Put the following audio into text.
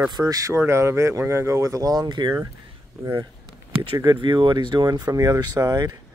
Our first short out of it. We're going to go with a long here. We're going to get you a good view of what he's doing from the other side.